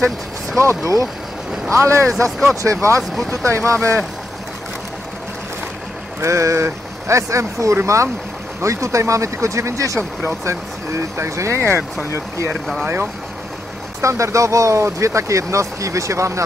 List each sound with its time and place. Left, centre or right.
0.6 s speech: right
3.0 s speech: centre
3.4 s speech: right
6.2 s speech: right
10.2 s speech: right
12.8 s speech: right
14.0 s speech: right